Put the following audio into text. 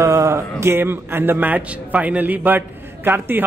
Game and the match finally. But Karthi,